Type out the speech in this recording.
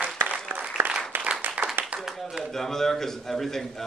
Check out that demo there, because everything